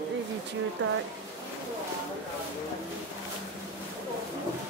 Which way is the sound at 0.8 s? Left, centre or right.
Right.